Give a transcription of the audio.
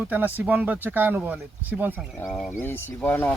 त्यांना सिबॉनचे काय अनुभव आले, सिबॉन सांगा. मी सिबॉन.